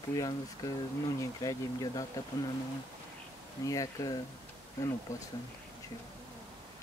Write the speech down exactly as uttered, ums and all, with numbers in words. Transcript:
Eu am zis că nu ne încredem deodată până nu ea că nu pot să ce.